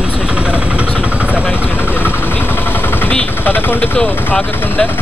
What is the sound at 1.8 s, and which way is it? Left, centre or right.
Vehicle, left.